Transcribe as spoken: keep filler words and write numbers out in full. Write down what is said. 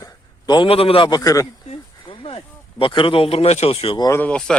Dolmadı mı daha bakırın? Bakırı doldurmaya çalışıyor. Bu arada dostlar.